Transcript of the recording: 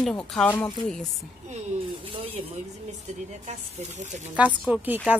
খাওয়ার মতো হয়ে গেছে। কাজ কি কাজ।